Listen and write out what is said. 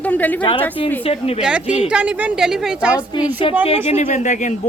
একদম delivery charge free. তিন set নেবেন, যারা তিনটা নেবেন delivery charge free. তিন সেট কে কে নেবেন দেখেন।